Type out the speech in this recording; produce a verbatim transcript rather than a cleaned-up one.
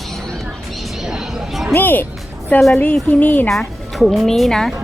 นี่ celery ที่นี่นะ ถุงนี้นะ